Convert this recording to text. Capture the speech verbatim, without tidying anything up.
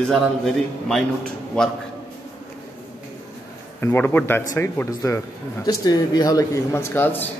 These are all very minute work. And what about that side? What is the... Uh, Just uh, we have like human skulls.